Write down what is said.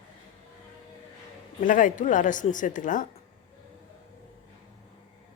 மிளகாய்த்தூள் அரை ஸ்பூன் சேர்த்துக்கலாம்.